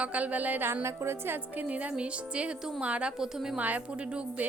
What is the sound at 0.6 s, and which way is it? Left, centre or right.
Speech, right.